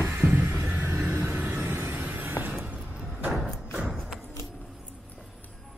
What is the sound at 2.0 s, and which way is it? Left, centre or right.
Music, right.